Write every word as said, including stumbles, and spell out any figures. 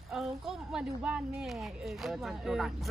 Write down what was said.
เออ ก็มาดูบ้านแม่ไงเออก็มาเออ